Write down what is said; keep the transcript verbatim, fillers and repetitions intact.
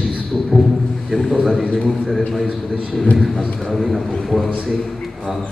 Přístupu k těmto zařízením, které mají skutečně vliv na zdraví, na populaci a.